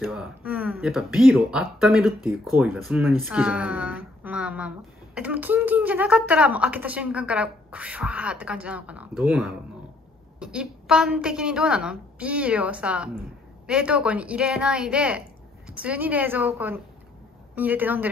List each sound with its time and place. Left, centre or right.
0.0 s speech: centre